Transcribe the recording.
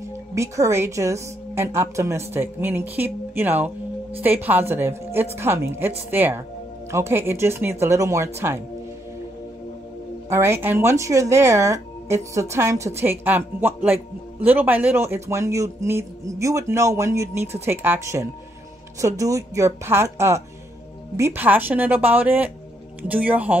Be courageous and optimistic, meaning keep, you know, stay positive. It's coming. It's there. Okay. It just needs a little more time. All right. And once you're there, it's the time to take, like little by little, it's when you would know when you'd need to take action. So do your, be passionate about it. Do your homework.